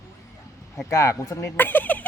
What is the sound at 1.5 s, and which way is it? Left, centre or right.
Speech, left.